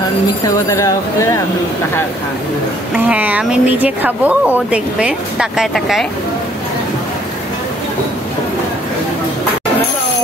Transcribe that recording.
মিথ্যা কথাটা। হ্যাঁ, আমি নিজে খাবো, ও দেখবে তাকায় তাকায়।